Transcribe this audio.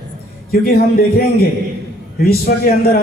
क्योंकि हम देखेंगे विश्व के अंदर।